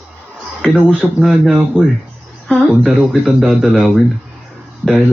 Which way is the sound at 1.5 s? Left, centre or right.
Right.